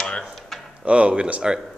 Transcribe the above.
Oh goodness, all right.